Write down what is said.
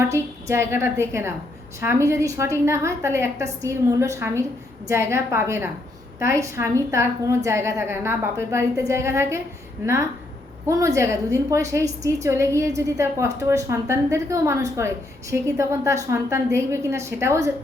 সঠিক জায়গাটা দেখে নাও। স্বামী যদি সঠিক না হয় তাহলে একটা স্ত্রীর মূল্য স্বামীর জায়গা পাবে না। তাই স্বামী তার কোনো জায়গা থাকে না, না বাপের বাড়িতে জায়গা থাকে, না কোনো জায়গায়। দুদিন পরে সেই স্ত্রী চলে গিয়ে যদি তার কষ্ট করে সন্তানদেরকেও মানুষ করে, সে কি তখন তার সন্তান দেখবে কি না সেটাও।